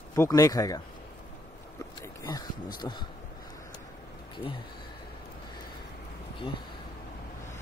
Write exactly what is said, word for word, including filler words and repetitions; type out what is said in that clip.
पोक नहीं खाएगा। देखिए दोस्तों, देखिए देखिए।